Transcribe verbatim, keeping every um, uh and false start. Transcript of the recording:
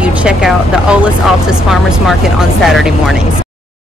You check out the Olas Altas Farmers Market on Saturday mornings.